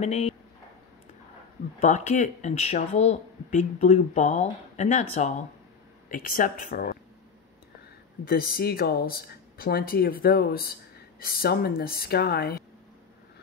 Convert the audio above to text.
Lemonade, bucket and shovel, big blue ball, and that's all, except for the seagulls, plenty of those, some in the sky.